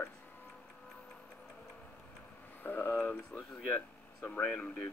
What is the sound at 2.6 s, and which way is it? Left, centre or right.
Speech, left.